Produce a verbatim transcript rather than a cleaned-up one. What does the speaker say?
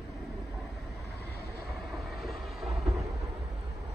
(no speech)